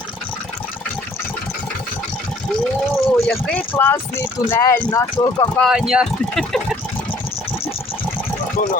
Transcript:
О, який класний тунель нашого кохання. Що?